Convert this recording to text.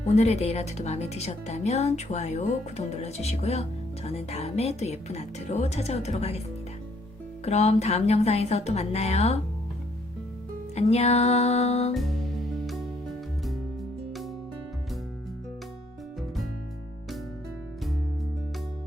오늘의 네일 아트도 마음에 드셨다면 좋아요, 구독 눌러주시고요. 저는 다음에 또 예쁜 아트로 찾아오도록 하겠습니다. 그럼 다음 영상에서 또 만나요. 안녕.